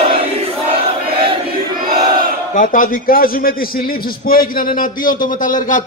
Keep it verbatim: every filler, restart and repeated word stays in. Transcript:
Καταδικάζουμε τις συλλήψεις που έγιναν εναντίον των μεταλλεργατών.